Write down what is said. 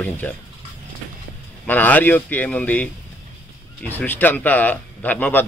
నిర్వహించారు. మన ఆర్యోక్తి ఏముంది? ఈ సృష్టి అంతా ధర్మబద్ధ.